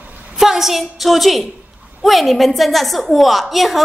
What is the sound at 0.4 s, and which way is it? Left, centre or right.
A woman's voice, centre.